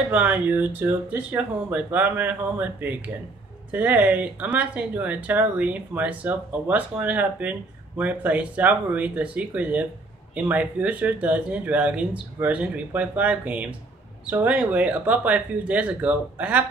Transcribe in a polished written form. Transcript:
On YouTube, this is your homeboy Batman Homeless speaking. Today, I'm actually doing a tarot reading for myself of what's going to happen when I play Salvary the Secretive in my future Dungeons & Dragons version 3.5 games. So anyway, about by a few days ago, I happened